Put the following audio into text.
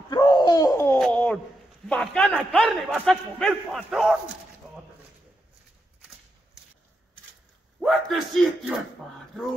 Patrón! ¡Bacana carne vas a comer, patrón! Este sitio es patrón.